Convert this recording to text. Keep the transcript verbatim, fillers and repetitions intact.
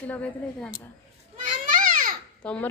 ଲଗେଇଥିଲେ ହେଇଥାନ୍ତା। ତମର।